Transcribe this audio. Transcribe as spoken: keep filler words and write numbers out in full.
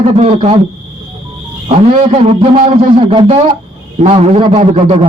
ప్రజలు కాదు, అనేక ఉద్యమాలు చేసిన గడ్డ నా హుజురాబాద్ గడ్డ.